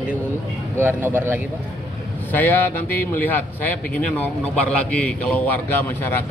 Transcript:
Digelar nobar lagi, Pak? Saya nanti melihat, saya pinginnya nobar lagi kalau warga masyarakat.